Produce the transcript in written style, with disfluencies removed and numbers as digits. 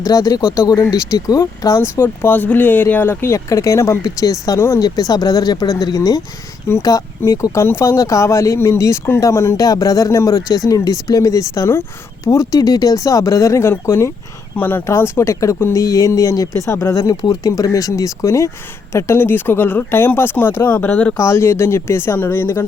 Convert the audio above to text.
Bhadradri Kothagudem district transport possible ఏరియాలకి ఎక్కడికైనా పంపించేస్తాను అని చెప్పేసి ఆ బ్రదర్ చెప్పడం జరిగింది. ఇంకా మీకు కన్ఫామ్గా కావాలి, మేము తీసుకుంటామనంటే ఆ బ్రదర్ నెంబర్ వచ్చేసి నేను డిస్ప్లే మీద ఇస్తాను. పూర్తి డీటెయిల్స్ ఆ బ్రదర్ని కనుక్కొని మన ట్రాన్స్పోర్ట్ ఎక్కడికి ఉంది ఏంది అని చెప్పేసి ఆ బ్రదర్ని పూర్తి ఇన్ఫర్మేషన్ తీసుకొని పెట్టెల్ని తీసుకోగలరు. టైం పాస్కి మాత్రం ఆ బ్రదర్ కాల్ చేయొద్దని చెప్పేసి అన్నాడు. ఎందుకంటే.